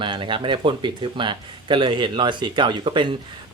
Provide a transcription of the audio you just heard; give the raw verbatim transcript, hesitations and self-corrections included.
มานะครับ ไม่ได้พ่นปิดทึบมา ก็เลยเห็นรอยสีเก่าอยู่ก็เป็น